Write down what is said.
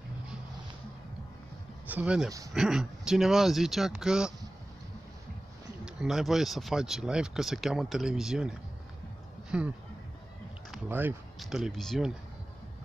Să vedem. Cineva zicea că n-ai voie să faci live, că se cheamă televiziune. Live, televiziune.